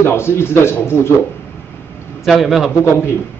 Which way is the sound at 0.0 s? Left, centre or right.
Left.